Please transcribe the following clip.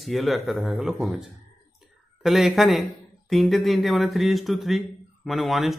CLO একটা দেখা গেল কমেছে। তাহলে এখানে তিনটে তিনটে মানে 3:3, মানে 1।